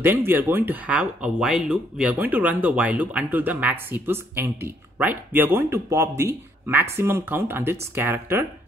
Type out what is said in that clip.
Then we are going to have a while loop. We are going to run the while loop until the max heap is empty, right? We are going to pop the maximum count on its character.